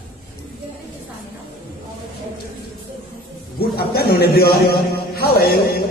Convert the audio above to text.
Good afternoon, everyone. How are you?